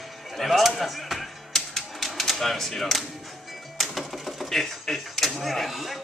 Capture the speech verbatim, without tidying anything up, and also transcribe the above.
Die, mosquito. Die, mosquito. If, if, if.